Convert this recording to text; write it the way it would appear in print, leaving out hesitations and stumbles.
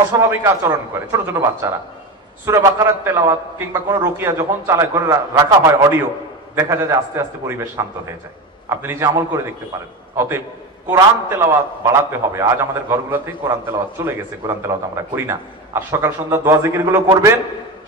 অস্বাভাবিক আচরণ করে ছোট ছোট বাচ্চারা। সূরা বাকারার তেলাওয়াত কিংবা কোনো রুকিয়া যখন চালায় করে রাখা হয় অডিও, দেখা যায় যে আস্তে আস্তে পরিবেশ শান্ত হয়ে যায়। আপনি নিজে আমল করে দেখতে পারেন। অতএব কোরআন তেলাওয়াত বাড়াতে হবে। আজ আমাদের ঘরগুলোতে কোরআন তেলাওয়াত চলে গেছে, কোরআন তেলাওয়াত আমরা করি না। আর সকাল সন্ধ্যা দোয়া জিকিরগুলো করবেন।